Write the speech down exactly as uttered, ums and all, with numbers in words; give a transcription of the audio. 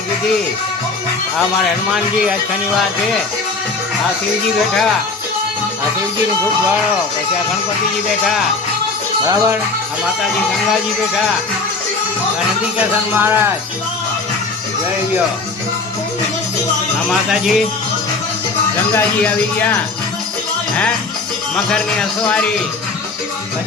કીધી. આ મારે હનુમાનજી, આજ શનિવાર છે. આ શિવજી બેઠા, આ શિવજીનું ધૂપ વાળો. પછી આ ગણપતિજી બેઠા, બરાબર. આ માતાજી ગંગાજી બેઠા, આ નંદીકેશન મહારાજ, જય ગયો. આ માતાજી ગંગાજી આવી ગયા. હે, મકરની અસવારી.